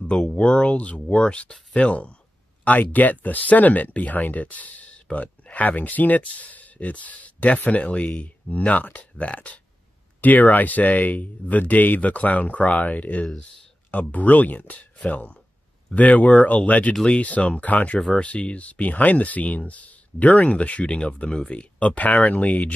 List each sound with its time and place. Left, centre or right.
0.0 s speech: left
2.6 s speech: left